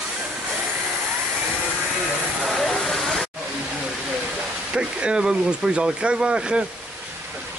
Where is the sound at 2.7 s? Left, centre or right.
Centre.